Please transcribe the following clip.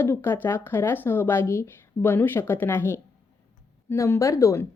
दुःखाचा खरा सहभागी बनू शकत नाही. नंबर 2.